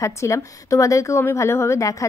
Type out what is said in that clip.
দেখাচ্ছিলাম, তোমাদেরকেও আমি ভালোভাবে।